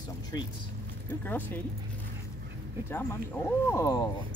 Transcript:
Some treats. Good girl, Shady. Good job, mommy. Oh!